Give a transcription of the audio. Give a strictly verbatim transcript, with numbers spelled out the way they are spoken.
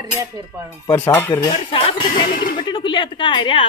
पर साफ कर रहा। पर साफ कर रहा, लेकिन बटन खुले का है।